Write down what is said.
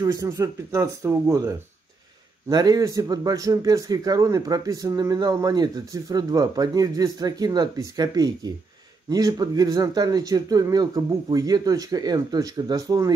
1815 года. На реверсе под большой имперской короной прописан номинал монеты, цифра 2, под ней в две строки надпись «Копейки». Ниже под горизонтальной чертой мелко буквы Е.М. Дословно.